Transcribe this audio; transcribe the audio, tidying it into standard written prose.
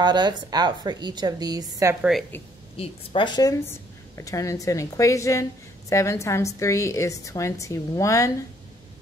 Products out for each of these separate expressions or turn into an equation. 7 times 3 is 21.